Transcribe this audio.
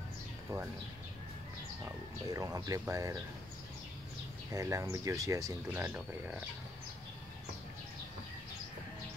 Kuan, mayroong amplifier. Kaya lang medyo siya sintonado kaya.